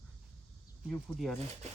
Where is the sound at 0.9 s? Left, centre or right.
Centre.